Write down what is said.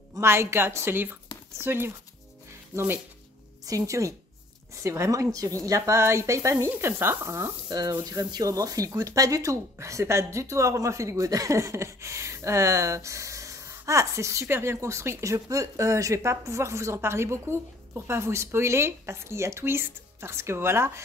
My God, ce livre, ce livre. Non mais, c'est une tuerie. C'est vraiment une tuerie. Il paye pas de mine comme ça. Hein. On dirait un petit roman feel good. Pas du tout. C'est pas du tout un roman feel good. Ah, c'est super bien construit. Je vais pas pouvoir vous en parler beaucoup pour pas vous spoiler parce qu'il y a twist, parce que voilà.